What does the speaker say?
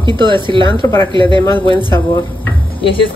Un poquito de cilantro para que le dé más buen sabor. Y así es.